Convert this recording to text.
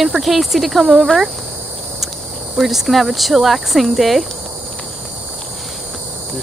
For Casey to come over. We're just gonna have a chillaxing day.